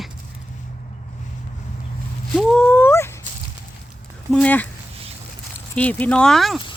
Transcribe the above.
โอ้ย มึงเนี่ย พี่น้อง